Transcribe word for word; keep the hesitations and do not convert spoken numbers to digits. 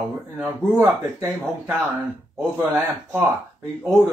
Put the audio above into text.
You know, grew up the same hometown, Overland Park, but he's older.